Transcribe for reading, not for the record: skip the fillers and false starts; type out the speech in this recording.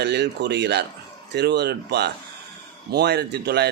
கூறுகிறார். திருவருட்பா 3900.